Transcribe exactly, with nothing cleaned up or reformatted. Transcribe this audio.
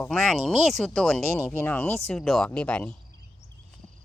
ออกมานี่มีสุต้นเด้นี่พี่น้องมีสุดอกเด้บัดนี้